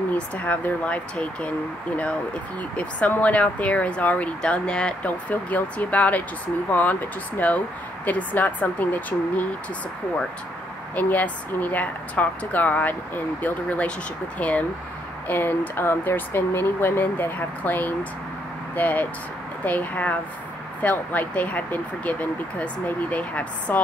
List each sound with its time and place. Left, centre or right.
0.4 s speech: left
2.8 s speech: left
5.3 s speech: left
11.0 s speech: left